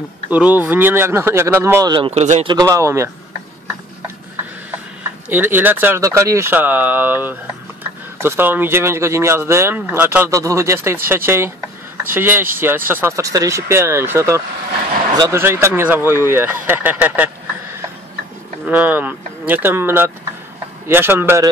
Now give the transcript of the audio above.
Równiny jak nad morzem, które zaintrygowało mnie. I lecę aż do Kalisza. Zostało mi 9 godzin jazdy, a czas do 23:30, a jest 16:45, no to za dużo i tak nie zawojuję. No, jestem nad Jasionberry.